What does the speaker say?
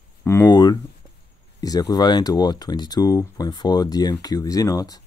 Mole is equivalent to what? 22.4 dm cube, is it not?